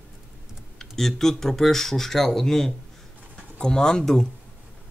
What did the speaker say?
І тут пропишу ще одну команду.